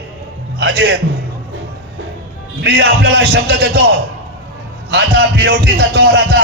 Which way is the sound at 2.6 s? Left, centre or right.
Right.